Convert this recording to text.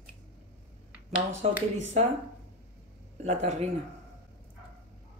Vamos a utilizar la tarrina.